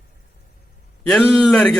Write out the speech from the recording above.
ಎಲ್ಲರಿಗೆ.